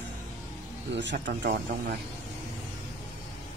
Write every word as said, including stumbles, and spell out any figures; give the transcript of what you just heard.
Cửa sắt tròn tròn trong này.